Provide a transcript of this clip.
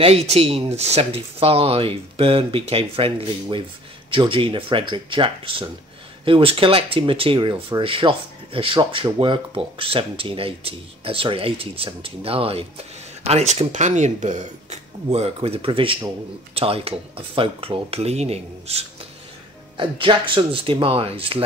1875, Burn became friendly with Georgina Frederick Jackson, who was collecting material for a Shropshire workbook, 1879, and its companion work with the provisional title of Folklore Gleanings. Jackson's demise